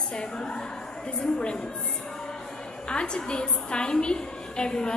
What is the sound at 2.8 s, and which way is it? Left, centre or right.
A woman's voice, left.